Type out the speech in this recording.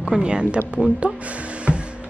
Con niente, appunto.